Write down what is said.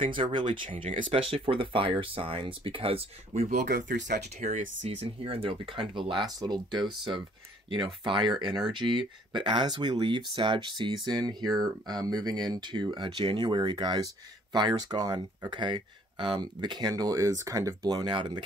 Things are really changing, especially for the fire signs, because we will go through Sagittarius season here, and there'll be kind of a last little dose of, you know, fire energy. But as we leave Sag season here, moving into January, guys, fire's gone, okay? The candle is kind of blown out and the